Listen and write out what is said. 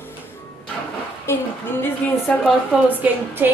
In this game, some collectibles can take.